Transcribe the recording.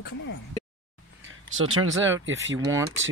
Come on. So it turns out if you want to